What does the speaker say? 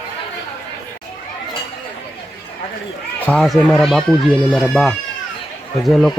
આ છે મારા બાપુજી અને મારા બા, જે લોકો.